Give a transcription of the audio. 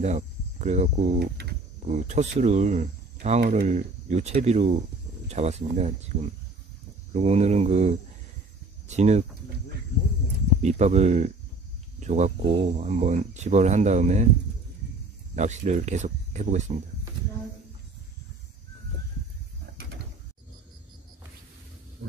그래갖고 그 첫 수를 향어를 요 채비로 잡았습니다, 지금. 그리고 오늘은 그 진흙 밑밥을 줘갖고 한번 집어를 한 다음에 낚시를 계속 해보겠습니다.